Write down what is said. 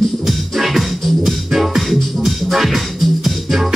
(no speech)